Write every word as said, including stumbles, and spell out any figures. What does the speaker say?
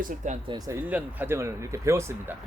게슈탈트에서 일 년 과정을 이렇게 배웠습니다.